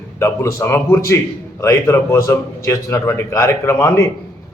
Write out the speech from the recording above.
డబ్బులు సమకూర్చి రైతుల కోసం చేస్తున్నటువంటి కార్యక్రమాన్ని.